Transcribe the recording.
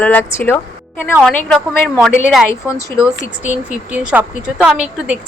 লাগছিল। এখানে অনেক রকমের মডেলের আইফোন ছিল, 16, 15 সব কিছু। তো আমি একটু দেখছি।